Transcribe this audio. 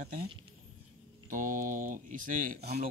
रहते हैं। तो इसे हम लोग।